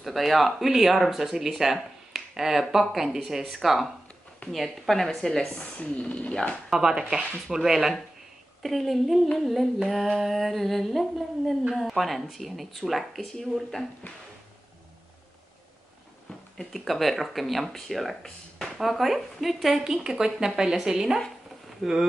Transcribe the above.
Ja üliarmsa sellise pakendi sees ka. Nii et paneme selle siia. Vaadake, mis mul veel on. Panen siia neid sulekesi juurde. Et ikka veel rohkem jampsi oleks. Aga jah, nüüd kinkekott näeb välja selline.